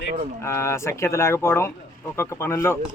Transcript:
సఖ్యత లేకపోవడం, ఒక్కొక్క పనుల్లో.